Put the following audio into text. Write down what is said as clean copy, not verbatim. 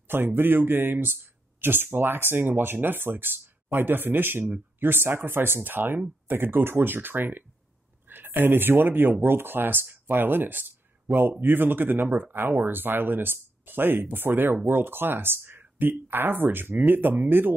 playing video games, just relaxing and watching Netflix, by definition, you're sacrificing time that could go towards your training. And if you want to be a world-class violinist, well, you even look at the number of hours violinists play before they are world-class. The average, the middle